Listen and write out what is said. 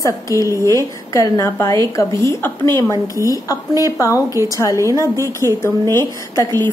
सबके लिए, कर ना पाए कभी अपने मन की, अपने पाँव के छाले न देखे तुमने, तकलीफ।